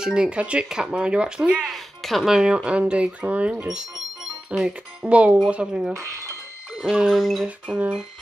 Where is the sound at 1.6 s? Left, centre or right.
Centre.